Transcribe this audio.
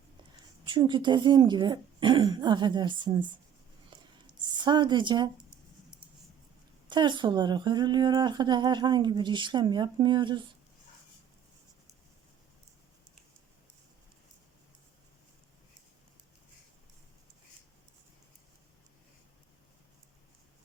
Çünkü dediğim gibi affedersiniz, sadece ters olarak örülüyor. Arkada herhangi bir işlem yapmıyoruz.